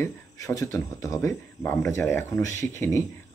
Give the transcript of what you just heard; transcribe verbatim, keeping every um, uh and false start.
সচেতন হতে হবে, বা আমরা যারা এখনও শিখিনি।